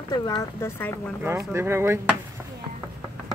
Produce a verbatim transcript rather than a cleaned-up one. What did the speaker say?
The round, the side ones also. No, Different way. Yeah.